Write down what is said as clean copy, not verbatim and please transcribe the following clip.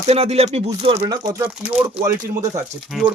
হাতে না দিলে আপনি বুঝতে পারবেন না কতটা পিওর কোয়ালিটির মধ্যে থাকছে, পিওর।